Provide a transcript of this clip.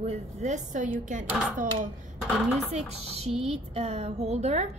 With this, so you can install the music sheet holder.